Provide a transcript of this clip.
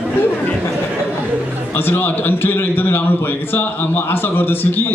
हजुर, अनि ट्रेलर एकदमै राम्रो भएको छ। म आशा गर्दछु कि।